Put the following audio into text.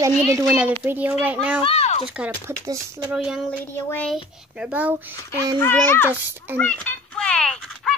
I'm gonna do another video right now. Just gotta put this little young lady away in her bow, and we'll just end.